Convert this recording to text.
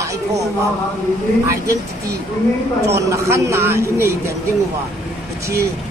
I tho uva, identity chonna khanna inei den ding uva, hiche.